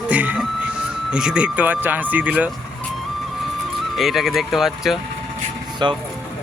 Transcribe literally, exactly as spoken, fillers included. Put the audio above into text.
একে দেখতে পাচ্ছ, হাসি দিল। এইটাকে দেখতে পাচ্ছ সব।